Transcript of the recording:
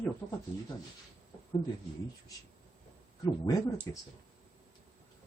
똑같은 이단이에요. 근데 예의주시. 그럼 왜 그렇게 했어요?